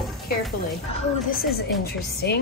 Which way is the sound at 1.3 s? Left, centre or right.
Left.